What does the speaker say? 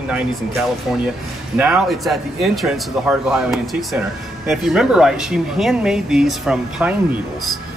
90s in California. Now it's at the entrance of the Heart of Ohio Antique Center. And if you remember right, she handmade these from pine needles.